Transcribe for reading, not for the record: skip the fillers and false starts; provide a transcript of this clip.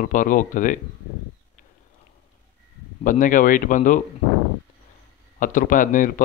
ರೂಪಾಯಿವರೆಗೂ ಹೋಗ್ತದೆ. ಬದನೆಕಾಯಿ ವೈಟ್ ಬಂದು 10 ರೂಪಾಯಿ 15 ರೂಪಾಯಿ.